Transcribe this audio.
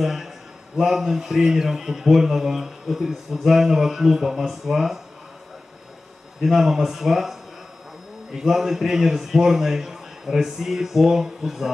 Главным тренером футзального клуба «Москва», «Динамо Москва» и главный тренер сборной России по футзалу.